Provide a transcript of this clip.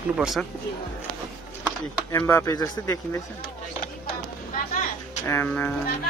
पर्छ। एम्बापे जस्तै देखिँदैछ। आमा।